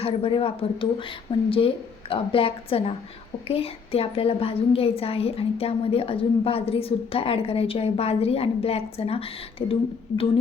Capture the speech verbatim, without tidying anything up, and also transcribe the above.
हरभरे वापरतो, म्हणजे ब्लॅक चणा, ओके, ते आपल्याला भाजून घ्यायचं आहे आणि त्यामध्ये अजून बाजरीसुद्धा ॲड करायची आहे. बाजरी आणि ब्लॅक चणा ते दोन दोन्ही.